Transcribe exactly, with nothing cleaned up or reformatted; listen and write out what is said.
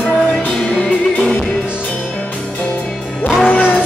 Won't let